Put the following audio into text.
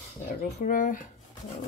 The arugula.